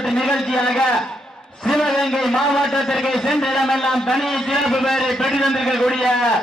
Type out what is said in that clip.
நிகழ்ச்சியாக சிவகங்கை மாவட்டத்திற்கு சென்ற இடமெல்லாம் தனி சிறப்பு பெயரை பெற்று தந்திருக்கக்கூடிய.